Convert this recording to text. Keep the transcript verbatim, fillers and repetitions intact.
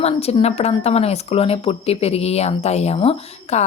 మనం చిన్నప్పుడంతా మనం ఇసుకలోనే పుట్టి పెరిగి అంతా అయ్యాము. కా.